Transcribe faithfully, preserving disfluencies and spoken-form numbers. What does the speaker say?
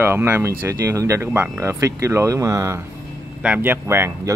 Rồi, hôm nay mình sẽ hướng dẫn các bạn fix cái lỗi mà tam giác vàng dấu.